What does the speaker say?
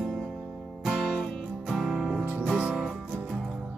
Won't you listen?